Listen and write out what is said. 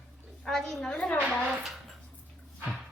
Adi, no, no, no.